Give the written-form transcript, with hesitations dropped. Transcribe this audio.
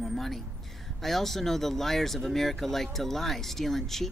More money. I also know the liars of America like to lie, steal, and cheat.